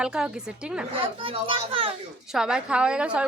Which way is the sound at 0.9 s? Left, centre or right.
Right.